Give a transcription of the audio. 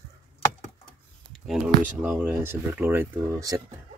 And always allow the silver chloride to set.